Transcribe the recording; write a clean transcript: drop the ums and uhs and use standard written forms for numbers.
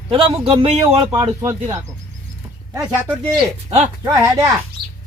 તો હું ગમે એ વળ પાડું, શાંતિ રાખો. એ શેતુરજી. હા. ચો હેડ્યા?